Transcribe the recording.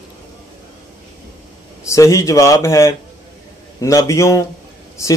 सही जवाब है नबियों।